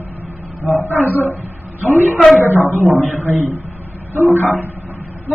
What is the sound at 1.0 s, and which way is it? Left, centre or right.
Speech, left.